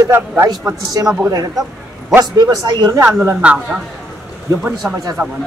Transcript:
त 22-2500मा पुग्दाखेरि त बस व्यवसायीहरू नै आन्दोलनमा आउँछ, यो पनि समस्या छ भने।